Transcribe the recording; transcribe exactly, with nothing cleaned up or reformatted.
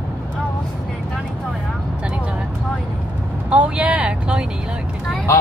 Oh, what's his name? Danny Dyer. Danny Dyer. Kleiny. Oh yeah, Kleiny, you like it.